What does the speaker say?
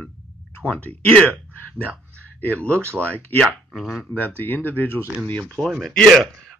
20. Yeah. Now, it looks like, yeah, that the individuals in the employment, yeah,